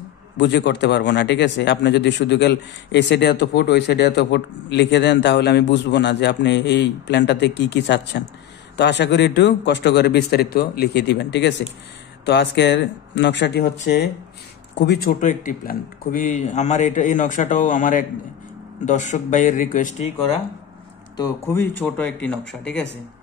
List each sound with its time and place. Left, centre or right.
0.4 s a man's voice: left
21.2 s speech: centre